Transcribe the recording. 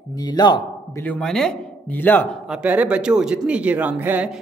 नीला, blue माने नीला। अब प्यारे बच्चों, जितनी ये रंग है।